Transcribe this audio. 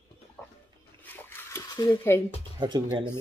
Sugar cane. Hot sugar cane.